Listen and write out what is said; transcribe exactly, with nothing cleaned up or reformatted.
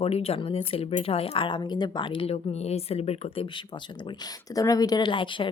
পরই জন্মদিন সেলিব্রেট হয়, আর আমি কিন্তু বাড়ির লোক নিয়ে সেলিব্রেট করতে বেশি পছন্দ করি। তো তোমরা ভিডিওটা লাইক, শেয়ার।